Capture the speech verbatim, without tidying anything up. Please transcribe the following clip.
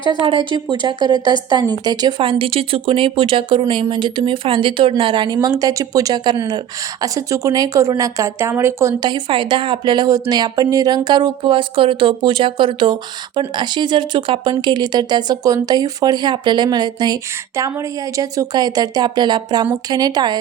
झाडाची पूजा करत असताना त्याची फांदीची चुकूनही पूजा करू नये. म्हणजे तुम्ही फांदी तोडणार आणि मग त्याची पूजा करणार असं चुकूनही करू नका. त्यामुळे कोणताही फायदा हा आपल्याला होत नाही. आपण निरंकार उपवास करतो, पूजा करतो, पण अशी जर चूक आपण केली तर त्याचं कोणतंही फळ हे आपल्याला मिळत नाही. त्यामुळे या ज्या चुका आहेत तर त्या आपल्याला प्रामुख्याने टाळायच्या.